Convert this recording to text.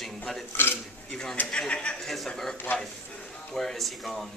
Let it feed, even on the pith of life. Where is he gone?